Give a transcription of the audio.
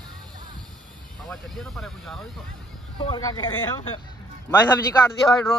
हवा चल रही है तो पर कुछ जा रहा हो तो। और क्या कह रहे हैं हम? भाई सब्जी काट दिया भाई ड्रोन।